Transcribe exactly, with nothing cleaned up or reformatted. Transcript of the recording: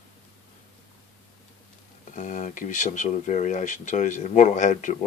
Uh, give you some sort of variation too. And what I had, what